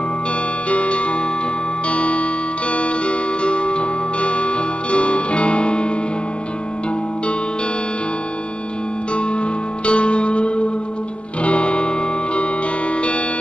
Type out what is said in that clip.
(no speech)